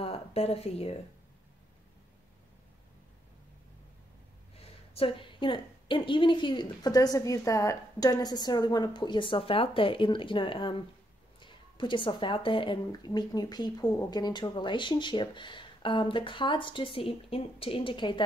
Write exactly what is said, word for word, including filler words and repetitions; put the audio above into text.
Better for you. So, you know, and even if you, for those of you that don't necessarily want to put yourself out there in, you know, um, put yourself out there and meet new people or get into a relationship, um, the cards do seem in, to indicate that.